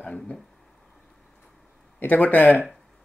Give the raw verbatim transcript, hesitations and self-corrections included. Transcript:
ගන්න. එතකොට.